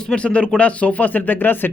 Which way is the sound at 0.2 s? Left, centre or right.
Left.